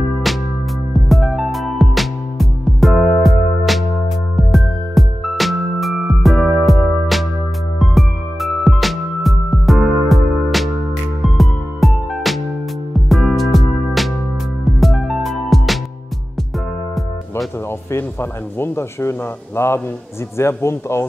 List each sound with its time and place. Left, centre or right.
0.9 s music: centre
17.6 s speech: left